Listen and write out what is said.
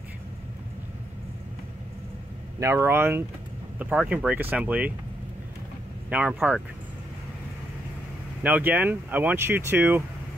Now we're on the parking brake assembly. Now we're in park. Now again, I want you to